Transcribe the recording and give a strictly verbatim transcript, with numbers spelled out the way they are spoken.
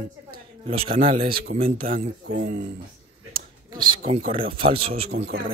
Los canales, comentan con, con correos falsos, con correos.